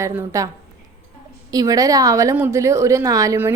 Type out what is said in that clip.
കേട്ടോ. ഇവിടെ രാവിലെ മുതൽ ഒരു 4 മണി.